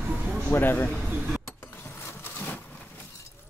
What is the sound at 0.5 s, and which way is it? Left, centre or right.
Speech, left.